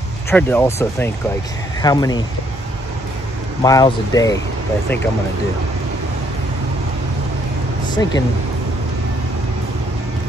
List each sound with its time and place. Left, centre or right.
0.3 s speech: centre
3.6 s speech: centre
7.9 s speech: centre